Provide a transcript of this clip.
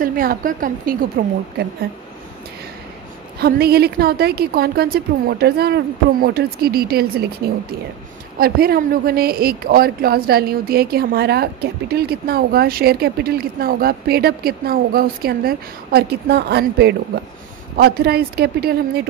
में आपका कंपनी को प्रमोट करना है। हमने ये लिखना होता है कि कौन कौन से प्रोमोटर्स हैं और उन प्रोमोटर्स की डिटेल्स लिखनी होती हैं। और फिर हम लोगों ने एक और क्लॉज डालनी होती है कि हमारा कैपिटल कितना होगा, शेयर कैपिटल कितना होगा, पेड अप कितना होगा उसके अंदर और कितना अनपेड होगा। ऑथराइज्ड कैपिटल हमने।